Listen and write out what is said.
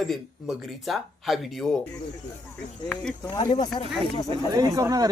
मगरीचा हा व्हिडिओ.